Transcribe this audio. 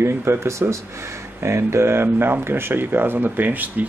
Viewing purposes. And now I'm going to show you guys on the bench the